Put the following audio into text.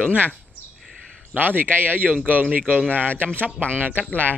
Ha. Đó thì cây ở vườn Cường thì Cường chăm sóc bằng cách là.